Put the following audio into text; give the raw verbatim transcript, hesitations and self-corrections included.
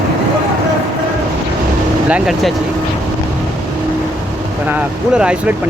Blank அடிச்சாச்சு. இப்போ நான் கூலர் ஐசோலேட் பண்ணி.